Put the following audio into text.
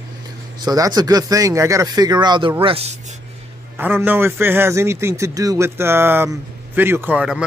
So that's a good thing. I got to figure out the rest. I don't know if it has anything to do with video card.